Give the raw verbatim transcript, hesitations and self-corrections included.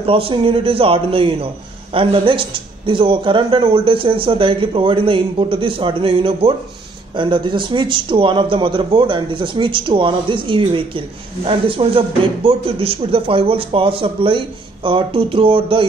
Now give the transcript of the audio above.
Processing unit is Arduino Uno, and the next this current and voltage sensor directly providing the input to this Arduino Uno board, and uh, this is a switch to on of the motherboard, and this is a switch to on of this E V vehicle, and this one is a breadboard to distribute the five volts power supply uh, to throughout the.